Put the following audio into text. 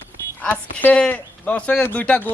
আজকে দর্শকের দুইটা।